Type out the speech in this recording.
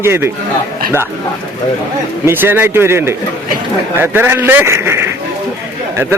ചെയ്ത് ഇതാ മിഷനായിട്ട് വരുന്നുണ്ട്. എത്ര ഉണ്ട്? എത്ര?